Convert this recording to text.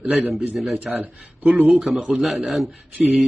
ليلا بإذن الله تعالى. كله كما قلنا الآن فيه.